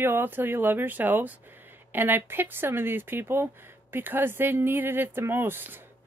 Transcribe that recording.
You All Till You Love Yourselves. And I picked some of these people because they needed it the most.